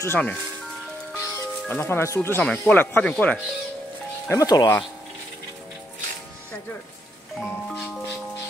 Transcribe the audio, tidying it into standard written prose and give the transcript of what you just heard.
枝上面，把它放在树枝上面，过来，快点过来！哎，没走了啊？在这儿。嗯。